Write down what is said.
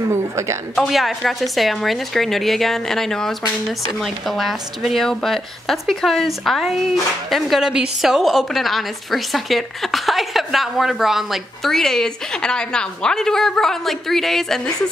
Move again. Oh yeah, I forgot to say I'm wearing this gray Nudie again, and I know I was wearing this in like the last video, but that's because I am gonna be so open and honest for a second. I have not worn a bra in like 3 days, and I have not wanted to wear a bra in like 3 days, and this is